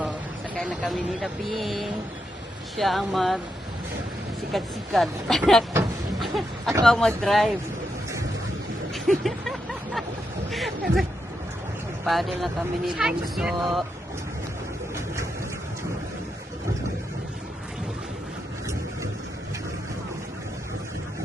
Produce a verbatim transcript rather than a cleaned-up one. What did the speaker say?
Sakay na kami ni Daping. Siya ang mag sikad-sikad. Ako ang mag-drive. Magpaddle na kami ni Bunso.